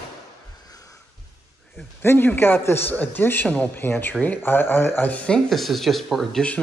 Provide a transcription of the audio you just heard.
Then you've got this additional pantry. I think this is just for additional